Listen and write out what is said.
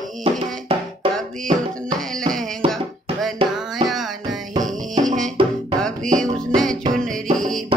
है, अभी उसने लहंगा बनाया नहीं है, अभी उसने चुनरी।